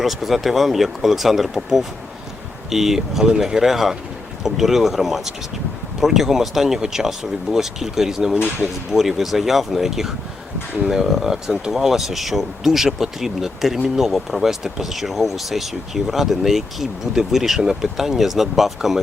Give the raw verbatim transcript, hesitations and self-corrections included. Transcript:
Розказати вам, як Олександр Попов і Галина Герега обдурили громадськість. Протягом останнього часу відбулось кілька різноманітних зборів і заяв, на яких акцентувалося, що дуже потрібно терміново провести позачергову сесію Київради, на якій буде вирішено питання з надбавками.